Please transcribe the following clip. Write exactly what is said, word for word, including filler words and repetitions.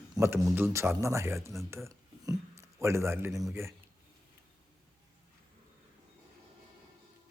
ಮತ್ತು ಮುಂದಿನ ಸಾಧನ ನಾ ಹೇಳ್ತೀನಂತ. ಒಳ್ಳೆಯದಾಗಲಿ ನಿಮಗೆ.